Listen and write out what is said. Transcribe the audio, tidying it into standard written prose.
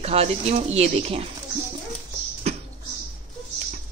दिखा देती हूँ, ये देखें।